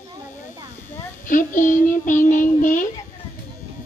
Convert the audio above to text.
Happy Independence Day.